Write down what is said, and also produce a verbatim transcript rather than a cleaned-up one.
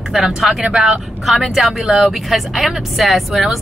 That I'm talking about, comment down below, because I am obsessed. When I was